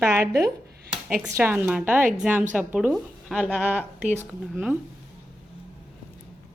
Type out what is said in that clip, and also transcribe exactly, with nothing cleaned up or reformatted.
Pad extra అనమాట, exams అప్పుడు అలా తీసుకున్నాను.